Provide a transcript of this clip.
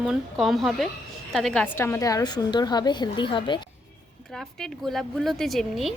কম হবে, তাতে গাছটা আমাদের আরও সুন্দর হবে, হেলদি হবে। গ্রাফটেড গোলাপগুলোতে যেমনি